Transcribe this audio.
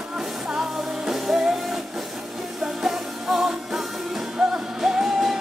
I'm sorry, babe. Get right back on my feet again.